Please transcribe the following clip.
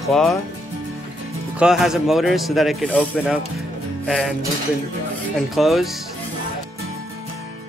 Claw. The claw has a motor so that it can open up and open and close.